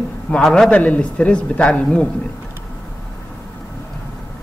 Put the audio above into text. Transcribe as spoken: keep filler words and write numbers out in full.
معرضه لل stress بتاع ال movement.